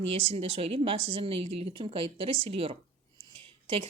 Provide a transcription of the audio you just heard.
Niyesini de söyleyeyim. Ben sizinle ilgili tüm kayıtları siliyorum. Tek.